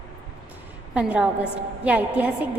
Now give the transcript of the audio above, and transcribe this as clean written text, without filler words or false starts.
15 August या ऐतिहासिक.